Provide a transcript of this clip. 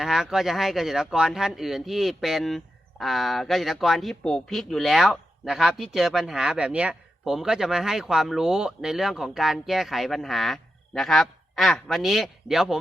นะฮะก็จะให้เกษตรกรท่านอื่นที่เป็น เกษตรกรที่ปลูกพริกอยู่แล้วนะครับ ที่เจอปัญหาแบบนี้ผมก็จะมาให้ความรู้ในเรื่องของการแก้ไขปัญหานะครับอ่ะวันนี้เดี๋ยวผม